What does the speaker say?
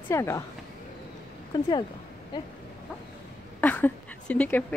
Siaga. Kunsiaga. Eh. Sini cafe.